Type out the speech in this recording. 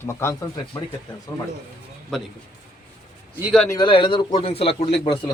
Concentrate ಮಾಡಿ ಕೆತ್ತನೆ ಮಾಡಿದ್ದಾರೆ. ಬನ್ನಿ, ಈಗ ನೀವೆಲ್ಲ ಎಳೆನೀರು, ಕೂಲ್ ಡ್ರಿಂಕ್ಸ್ ಎಲ್ಲ ಕುಡ್ಲಿಕ್ಕೆ ಬಳಸಲ್ಲ.